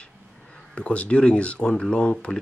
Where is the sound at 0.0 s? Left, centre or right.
Centre.